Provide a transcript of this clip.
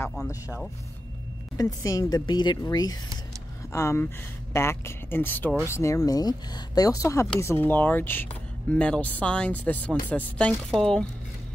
Out on the shelf. I've been seeing the beaded wreath back in stores near me. They also have these large metal signs. This one says thankful.